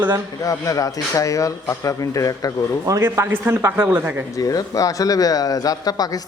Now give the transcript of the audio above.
এটা আপনার রাতি শাহিওয়াল পাকড়া প্রিন্টের একটা গরু। অনেকে পাকিস্তানি পাকড়া বলে থাকে। জি, এটা আসলে জাতটা পাকিস্তান।